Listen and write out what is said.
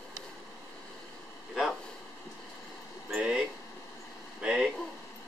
Get up. Beg. Beg.